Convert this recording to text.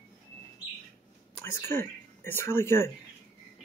It's good. It's really good.